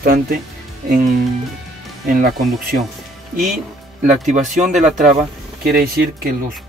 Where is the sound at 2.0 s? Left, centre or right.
Right.